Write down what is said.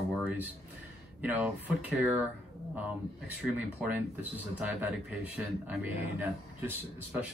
Worries. You know, foot care, extremely important. This is a diabetic patient. I mean, just especially.